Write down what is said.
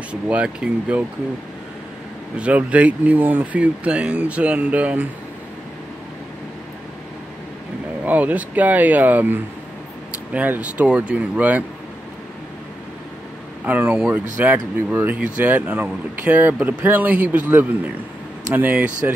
The Black King Goku is updating you on a few things, and you know, oh, this guy, they had a storage unit, right? I don't know exactly where he's at, and I don't really care, but apparently he was living there, and they said